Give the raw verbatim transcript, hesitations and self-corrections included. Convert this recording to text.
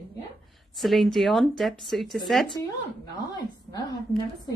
Yeah. Celine Dion, Deb Suter Celine said. Dion, nice. No, I've never seen.